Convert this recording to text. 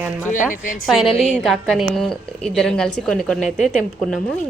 అనమాట. ఫైనలీ ఇంకా అక్క నేను ఇద్దరం కలిసి కొన్ని కొన్ని అయితే తెంపుకున్నాము.